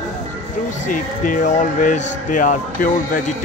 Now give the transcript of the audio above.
True Sikh, they are pure vegetarian.